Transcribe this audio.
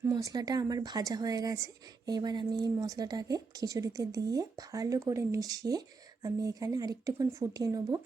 মশলাটা আমার ভাজা হয়ে গেছে। এবার আমি এই মশলাটাকে খিচুড়িতে দিয়ে ভালো করে মিশিয়ে আমি এখানে আরেকটুক্ষণ ফুটিয়ে নেবো।